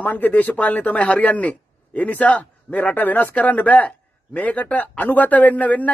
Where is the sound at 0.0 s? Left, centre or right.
Left.